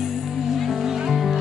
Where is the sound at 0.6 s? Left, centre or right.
Centre.